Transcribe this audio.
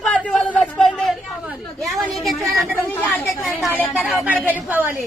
Party వాళ్ళు చచ్చిపోయింది. ఏమో నీకు ఇష్టమైన నువ్వు, వాళ్ళకి ఇష్టమైన వాళ్ళు ఇస్తారు, ఒకళ్ళకి వెళ్ళిపోవాలి.